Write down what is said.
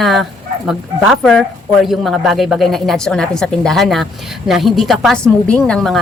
Mag-buffer or yung mga bagay-bagay na in-ads on natin sa tindahan na hindi ka fast moving ng mga.